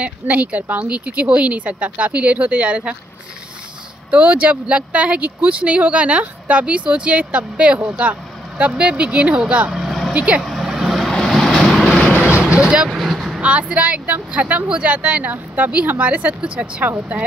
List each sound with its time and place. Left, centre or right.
0.0 s speech: right
4.1 s speech: right
9.7 s vehicle: centre
10.1 s speech: right
10.4 s vehicle: centre
11.1 s vehicle: centre
12.3 s vehicle: centre
13.4 s speech: right
16.8 s speech: right